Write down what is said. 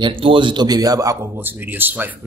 Then towards the top here we have arc of what? Radius 5.